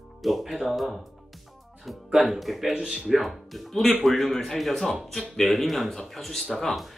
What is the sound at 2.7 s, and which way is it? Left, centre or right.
Speech, centre.